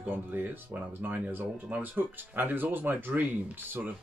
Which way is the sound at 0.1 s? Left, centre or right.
Right.